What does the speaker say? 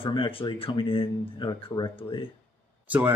from actually coming in correctly. So I